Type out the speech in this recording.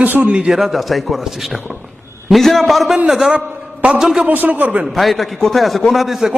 কিছু নিজেরা যাচাই করার চেষ্টা করবেন। নিজেরা পারবেন না, যারা পাঁচজনকে প্রশ্ন করবেন, ভাই এটা কি কোথায় আছে, কোন হাদিসে।